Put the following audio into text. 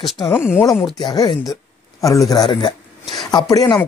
கிருஷ்ணரும் மூலமூர்த்தியாக எழுந்து அருளுகிறாருங்க. அப்படியே நம்ம.